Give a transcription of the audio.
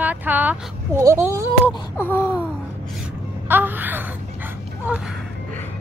था। ओ।